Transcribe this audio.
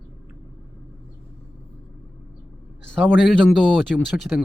4분의 1 정도 지금 설치된.